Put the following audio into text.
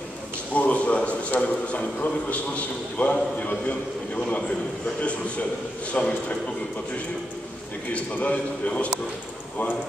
Збору за спеціальне використання природних ресурсів 2,1 мільйона гривень. Практично це самих три крупних платежів, які складають 92.